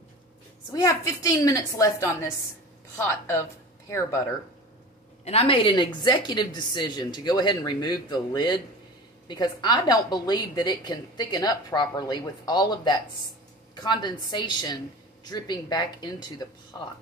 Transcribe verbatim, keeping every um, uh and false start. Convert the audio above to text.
So we have fifteen minutes left on this pot of pear butter. And I made an executive decision to go ahead and remove the lid because I don't believe that it can thicken up properly with all of that condensation dripping back into the pot.